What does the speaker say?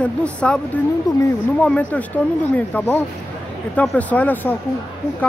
No sábado e no domingo. No momento eu estou no domingo, tá bom? Então, pessoal, olha só, com calma.